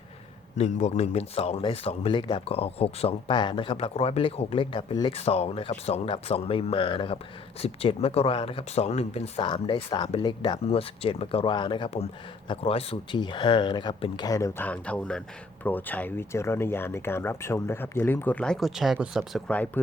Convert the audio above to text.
1บวก1เป็น 2 ได้ 2 เป็นเลขดับก็ออก 6 2 8 นะครับ หลักร้อยเป็นเลข 6 เลขดับเป็นเลข 2 นะครับ 2 ดับ 2 ไม่มานะครับ 17 มกรานะครับ 2 1 เป็น 3 ได้ 3 เป็นเลขดับงวด 17 มกรานะครับผม หลักร้อยสูตรที่ 5 นะครับ เป็นแค่แนวทางเท่านั้น โปรดใช้วิจารณญาณในการรับชมนะครับ อย่าลืมกดไลค์ กดแชร์ กด Subscribe เพื่อ